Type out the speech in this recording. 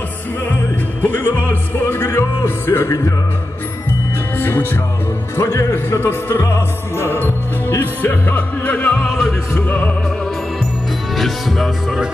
Плыл вальс полон грез и огня. Звучал он то нежно, то страстно, и всех опьяняла весна. Весна 40.